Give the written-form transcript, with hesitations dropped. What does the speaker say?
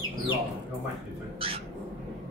要卖几岁？